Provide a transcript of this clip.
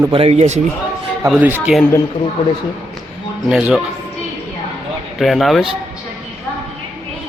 ઉપર આવી ગયા છે. આ બધું સ્કેન બેન કરવું પડે છે ને જો ટ્રેન આવે છે.